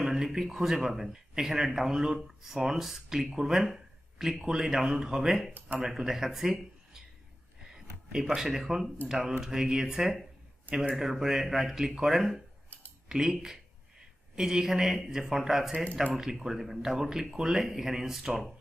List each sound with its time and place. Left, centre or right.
0.0 s speech: centre
7.6 s a sound: centre
8.4 s speech: centre